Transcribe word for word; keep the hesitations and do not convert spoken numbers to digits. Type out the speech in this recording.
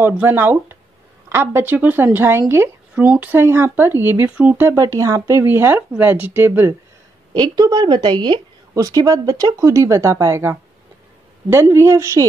Odd one out. आप बच्चे को समझाएंगे, फ्रूट्स हैं यहाँ पर, ये भी फ्रूट है, बट यहाँ पे we have vegetable. एक दो बार बताइए, उसके बाद बच्चा खुद ही बता पाएगा। Then we have shape.